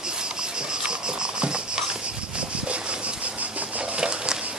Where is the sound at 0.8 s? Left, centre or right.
Right.